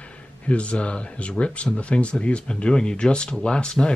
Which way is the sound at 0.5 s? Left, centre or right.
Left.